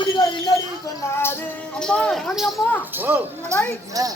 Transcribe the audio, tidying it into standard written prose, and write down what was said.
வீட்டுக்காரர் என்னடி சொன்னாரு? அம்மா ராணி அம்மா, ஓ. உங்களை.